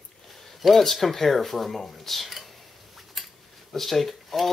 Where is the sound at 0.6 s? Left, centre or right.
Centre.